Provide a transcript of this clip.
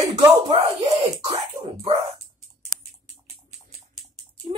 You go, bro. Yeah, crack him, bro. You